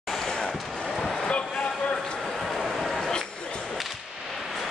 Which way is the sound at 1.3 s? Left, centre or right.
Left.